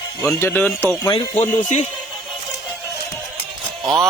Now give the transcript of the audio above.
มันจะเดินตกไหมทุกคนดูสิ อ๋อ